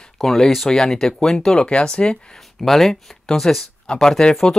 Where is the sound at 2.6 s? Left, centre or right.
Centre.